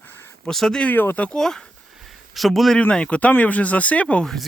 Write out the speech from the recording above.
Посадив я отако, щоб були рівненько. Там я вже засипав.